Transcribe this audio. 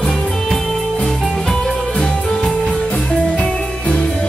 (no speech)